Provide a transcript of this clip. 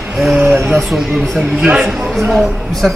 Nasıl olduğunu sen biliyorsun. Bizim o misafir